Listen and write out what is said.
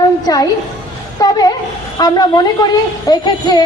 চাই। তবে আমরা মনে করি এক্ষেত্রে।